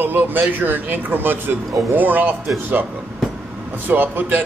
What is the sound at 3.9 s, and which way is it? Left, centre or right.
Speech, right.